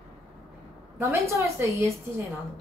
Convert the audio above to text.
나 맨 처음 했을 때 ESTJ 나왔는데.